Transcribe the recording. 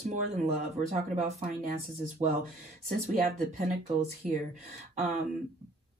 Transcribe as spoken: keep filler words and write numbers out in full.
More than love. We're talking about finances as well, since we have the Pentacles here. Um,